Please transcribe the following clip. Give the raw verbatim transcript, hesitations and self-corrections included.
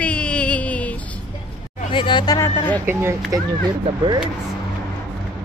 Fish! Wait, oh, tara, tara. Yeah, can you can you hear the birds?